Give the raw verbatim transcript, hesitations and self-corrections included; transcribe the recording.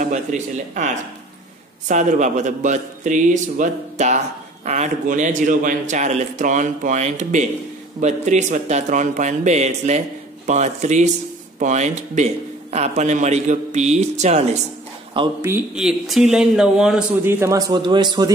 બત્રીસ એટલે આઠ. સાદુરૂપ આપો તો બત્રીસ વત્તા આઠ ગુણ્યા જીરો પોઈન્ટ ચાર એટલે ત્રણ પોઈન્ટ બે. બત્રીસ વત્તા ત્રણ પોઈન્ટ બે એટલે પાંત્રીસ પોઈન્ટ બે. આપણને મળી ગયો પી ચાલીસ. હવે પી એકથી લઈને નવ્વાણું સુધી તમારે શોધવો હોય શોધી.